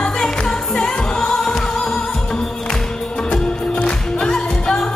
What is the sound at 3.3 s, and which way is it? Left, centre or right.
Music, centre.